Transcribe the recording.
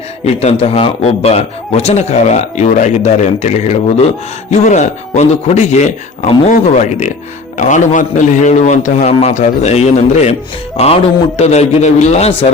ಇಟ್ಟಂತಹ ಒಬ್ಬ ವಚನಕಾರ ಇವರಾಗಿದ್ದಾರೆ ಅಂತೇಳಿ ಹೇಳಬಹುದು. ಇವರ ಒಂದು ಕೊಡುಗೆ ಅಮೋಘವಾಗಿದೆ. ಆಡು ಮಾತಿನಲ್ಲಿ ಹೇಳುವಂತಹ ಮಾತಾದ ಏನಂದ್ರೆ, ಆಡು ಮುಟ್ಟದ ಗಿಡವಿಲ್ಲ.